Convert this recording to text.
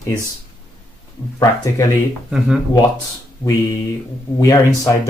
Is practically what we are inside.